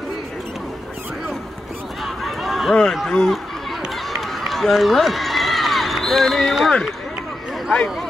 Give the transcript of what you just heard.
Run, dude. You ain't running. You ain't even running. Hey.